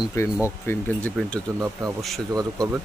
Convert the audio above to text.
Print, mock print, গেঞ্জি প্রিন্টের জন্য আপনি অবশ্যই যোগাযোগ করবেন।